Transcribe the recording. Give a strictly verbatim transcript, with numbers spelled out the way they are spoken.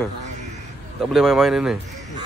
Tak boleh main-main ini.